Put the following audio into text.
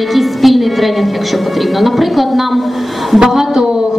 Якийсь спільний тренінг, якщо потрібно. Наприклад, нам багато.